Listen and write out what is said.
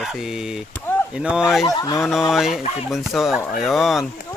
Si Inoy, Nonoy, si Bunso. Ayun.